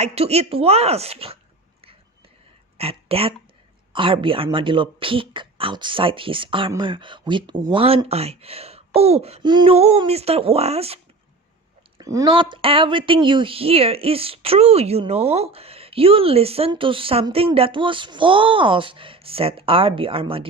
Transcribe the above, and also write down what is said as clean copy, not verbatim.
Like to eat wasps. At that, Arby Armadillo peeked outside his armor with one eye. Oh, no, Mr. Wasp. Not everything you hear is true, you know. You listened to something that was false, said Arby Armadillo.